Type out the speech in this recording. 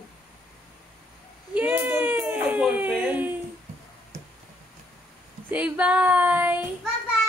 Yay! No, don't throw the ball pen. Say bye! Bye-bye.